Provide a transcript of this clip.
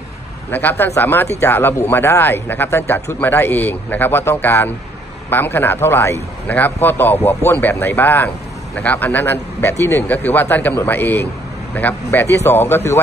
นะครับท่านสามารถที่จะระบุมาได้นะครับท่านจัดชุดมาได้เองนะครับว่าต้องการปั๊มขนาดเท่าไหร่นะครับข้อต่อหัวพ่นแบบไหนบ้างนะครับอันนั้นแบบที่1ก็คือว่าท่านกำหนดมาเองนะครับแบบที่2ก็คือว่า